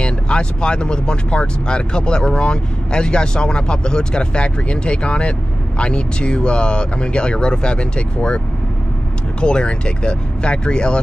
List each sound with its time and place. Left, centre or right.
0.0 s speech: left
9.4 s speech: left